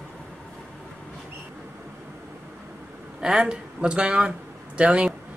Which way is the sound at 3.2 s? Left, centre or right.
Centre.